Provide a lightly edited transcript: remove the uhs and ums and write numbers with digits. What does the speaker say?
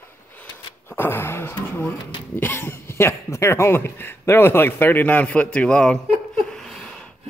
Nice and short. Yeah, they're only like 39 foot too long.